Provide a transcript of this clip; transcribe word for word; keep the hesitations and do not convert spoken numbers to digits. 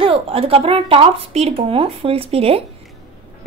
அதுக்கப்புறம் top speed போவோம், full speed.